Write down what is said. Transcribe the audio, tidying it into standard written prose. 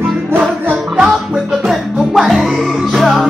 Not with the situation.